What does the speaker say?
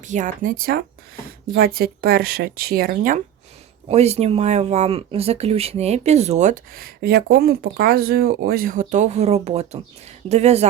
П'ятниця, 21 червня. Ось знімаю вам заключний епізод, в якому показую ось готову роботу. Дов'язала.